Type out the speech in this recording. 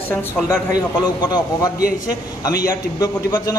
Licence হোল্ডাৰধাৰীসকলৰ ওপৰতে অপবাদ দি আহিছে। আমি ইয়াৰ তীব্ৰ প্ৰতিবাদ জনাইছোঁ।